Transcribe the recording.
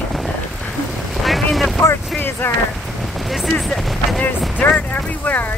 I mean, the poor trees are, this is, and there's dirt everywhere.